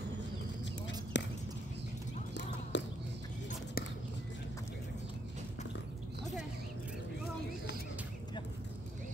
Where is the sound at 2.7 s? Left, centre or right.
Left.